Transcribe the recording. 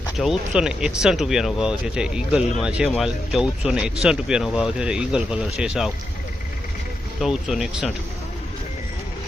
1461 રૂપિયાનો ભાવ છે. ઈગલમાં છે માલ, 1461 રૂપિયાનો ભાવ છે. ઈગલ કલર છે સાવ, 1461.